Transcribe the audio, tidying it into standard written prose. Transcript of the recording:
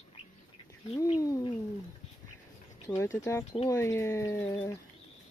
Что это такое?